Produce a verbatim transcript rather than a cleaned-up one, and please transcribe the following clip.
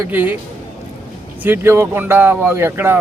సీట్లు ఇవ్వకుండా ఎక్కడ.